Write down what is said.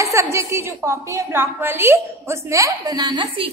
Subject की जो copy है ब्लॉक वाली, उसमें बनाना सीख।